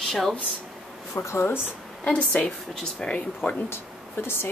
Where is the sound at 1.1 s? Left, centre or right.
Left.